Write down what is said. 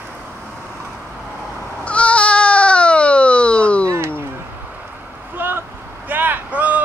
Oh! Fuck that, bro.